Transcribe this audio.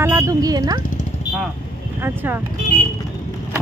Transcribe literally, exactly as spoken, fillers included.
काला दूंगी है ना? हाँ। अच्छा।